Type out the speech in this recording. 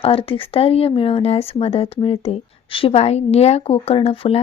आर्थिक स्थैर्य मिळवण्यास मदत मिळते. शिवाय निळ्या गोकर्ण फुलांना.